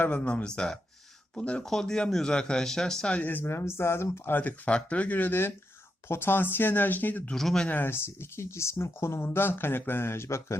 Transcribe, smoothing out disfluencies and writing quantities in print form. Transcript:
Davranmamızda. Bunları kodlayamıyoruz arkadaşlar. Sadece ezberlememiz lazım. Artık farkları görelim. Potansiyel enerji neydi? Durum enerjisi. İki cismin konumundan kaynaklanan enerji. Bakın.